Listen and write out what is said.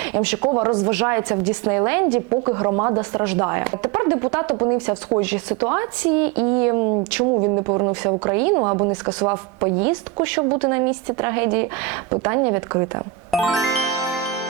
Ямщикова розважається в Діснейленді, поки громада страждає. Тепер депутат опинився в схожій ситуації, і чому він не повернувся в Україну або не скасував поїздку, щоб бути на місці трагедії, питання відкрите.